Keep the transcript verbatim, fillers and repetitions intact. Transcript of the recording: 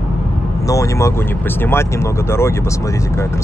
Но не могу не поснимать немного дороги, посмотрите, какая красота.